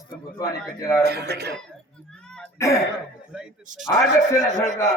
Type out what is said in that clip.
भूतवाणी कथेला आरंभ करतो. आठ क्षण घडता.